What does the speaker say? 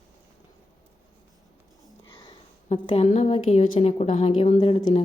ಮತ್ತು ಅನ್ನಭಾಗ್ಯ ಯೋಜನೆ ಕೂಡ ಹಾಗೆ ಒಂದೆರಡು ದಿನ.